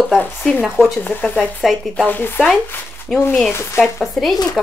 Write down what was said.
Кто-то сильно хочет заказать сайт Italdesign, не умеет искать посредников.